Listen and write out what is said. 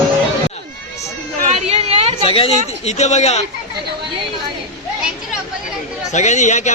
सगळ्यांनी इथे बघा, सगळ्यांनी या.